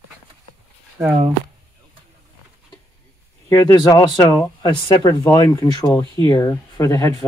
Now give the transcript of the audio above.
So here there's also a separate volume control here for the headphones.